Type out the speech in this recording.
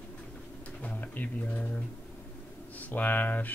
AVR slash.